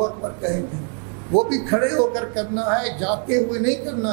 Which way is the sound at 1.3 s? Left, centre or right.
Centre.